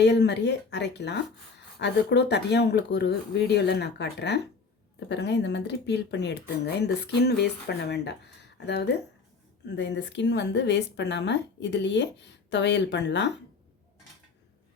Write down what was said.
துவையல் மாதிரியே அரைக்கலாம். அது கூட தனியாக உங்களுக்கு ஒரு வீடியோவில் நான் காட்டுறேன். இது பாருங்கள், இந்த மாதிரி பீல் பண்ணி எடுத்துங்க. இந்த ஸ்கின் வேஸ்ட் பண்ண வேண்டாம். அதாவது இந்த ஸ்கின் வந்து வேஸ்ட் பண்ணாமல் இதுலேயே துவையல் பண்ணலாம்.